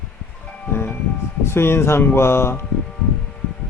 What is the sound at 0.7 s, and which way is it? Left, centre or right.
Music, left.